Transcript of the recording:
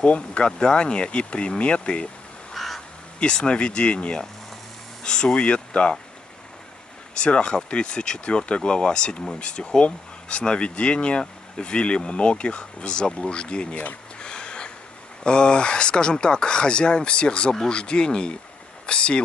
Гадания и приметы и сновидения. Суета. Сирахов, 34 глава, 7 стихом. Сновидения ввели многих в заблуждение. Скажем так, хозяин всех заблуждений, всей